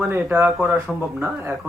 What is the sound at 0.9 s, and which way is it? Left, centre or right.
Speech, centre.